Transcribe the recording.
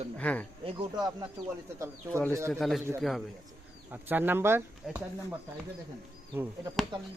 হ্যাঁ। এই গরুটা আপনার 44 43। 44-43 বিক্রি হবে। আর 4 নাম্বার? এই 4 নাম্বারটা এটা দেখেন। এটা 45।